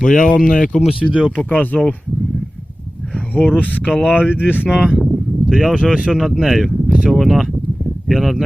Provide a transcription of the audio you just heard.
Бо я вам на якомусь відео показував гору Скала відвісна, то я вже ось над нею. Ось вона, я над нею.